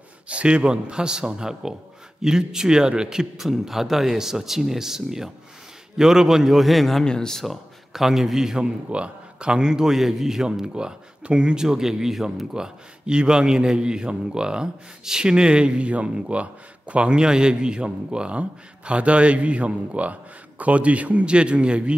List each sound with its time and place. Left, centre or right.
0.3 s a man's voice: right; by 7.1 s centre
7.1 s speech: centre
7.4 s a man's voice: centre
8.5 s a man's voice: right
11.6 s speech: centre
12.5 s a man's voice: right
21.3 s a man's voice: right